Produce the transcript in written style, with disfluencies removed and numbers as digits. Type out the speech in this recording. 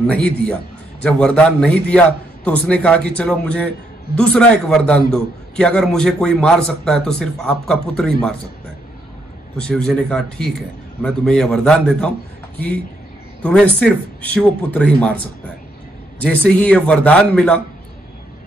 नहीं दिया। जब वरदान नहीं दिया तो उसने कहा कि चलो मुझे दूसरा एक वरदान दो कि अगर मुझे कोई मार सकता है तो सिर्फ आपका पुत्र ही मार सकता है। तो शिवजी ने कहा ठीक है, मैं तुम्हें यह वरदान देता हूं कि तुम्हें सिर्फ शिवपुत्र ही मार सकता है। जैसे ही यह वरदान मिला,